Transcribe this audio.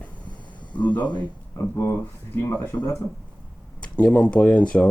Ludowej? Albo w tych klimatach się obracał? Nie mam pojęcia.